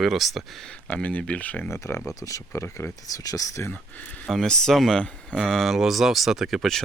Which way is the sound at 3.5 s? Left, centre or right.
Left.